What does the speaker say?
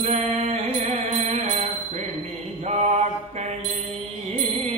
பிணியாக்கையை.